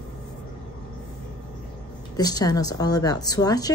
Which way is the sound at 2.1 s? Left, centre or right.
Centre.